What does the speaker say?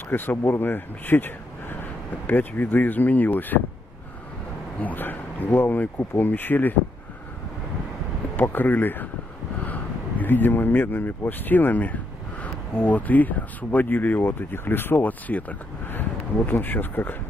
Соборная мечеть опять видоизменилась. Вот. Главный купол мечети покрыли, видимо, медными пластинами. Вот, и освободили его от этих лесов, от сеток. Вот он сейчас как.